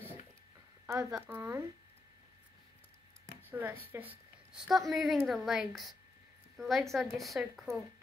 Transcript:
Other arm. So let's just stop moving the legs. The legs are just so cool.